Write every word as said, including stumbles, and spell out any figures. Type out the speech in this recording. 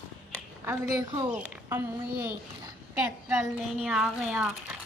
अब देखो, अब ये ट्रैक्टर लेने आ गया।